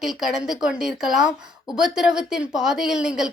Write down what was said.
கடந்து கொண்டிருக்கலாம். உபத்திரவத்தின் பாதையில் நீங்கள்.